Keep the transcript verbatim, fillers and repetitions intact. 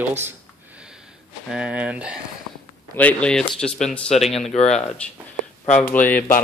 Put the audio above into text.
And lately it's just been sitting in the garage. Probably about